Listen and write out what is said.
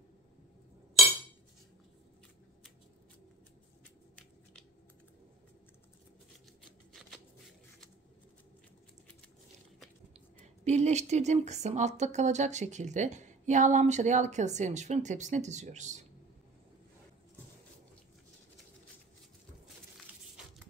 Birleştirdiğim kısım altta kalacak şekilde yağlanmış ya da yağlı kağıt serilmiş fırın tepsisine diziyoruz.